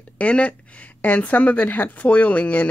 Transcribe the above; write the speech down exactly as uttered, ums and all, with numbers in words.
in it, and some of it had foiling in